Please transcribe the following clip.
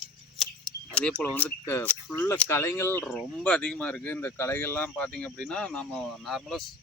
அதே போல் வந்து ஃபுல்லாக களைகள் ரொம்ப அதிகமாக இருக்குது. இந்த களைகள்லாம் பார்த்திங்க அப்படின்னா நம்ம நார்மலாக.